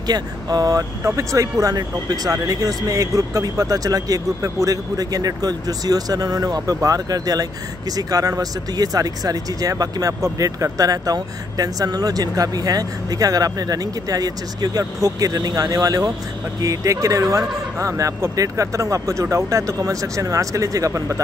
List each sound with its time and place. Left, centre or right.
0.0 s speech: right
1.0 s speech: right